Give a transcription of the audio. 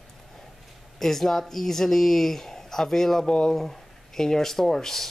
is not easily available in your stores.